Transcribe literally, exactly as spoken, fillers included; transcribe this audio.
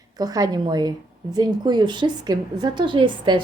Kochani moi, dziękuję wszystkim za to, że jesteście.